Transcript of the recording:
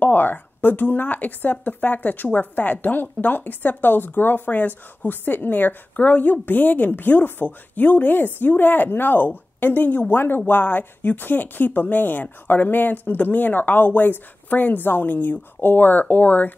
are. But do not accept the fact that you are fat. Don't accept those girlfriends who sitting there, girl, you big and beautiful. You this, you that. No. And then you wonder why you can't keep a man, or the men are always friend zoning you, or